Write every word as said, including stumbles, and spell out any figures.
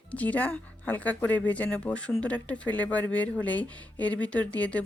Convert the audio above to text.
জিরা হালকা করে ভেজে নেব। সুন্দর একটা ফ্লেভার বের হলেই এর ভিতর দিয়ে দেব।